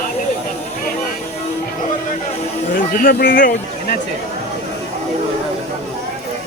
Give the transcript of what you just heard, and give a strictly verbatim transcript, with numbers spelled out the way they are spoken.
சின்ன பிள்ளைலே. என்னாச்சு?